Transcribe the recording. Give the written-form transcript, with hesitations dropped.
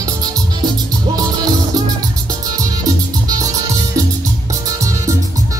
Como me luce.